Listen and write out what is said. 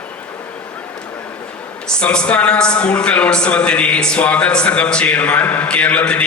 സംസ്ഥാന സ്കൂൾ കലോത്സവത്തിന്റെ സ്വാഗത സംഘം ചെയർമാൻ, കേരളത്തിന്റെ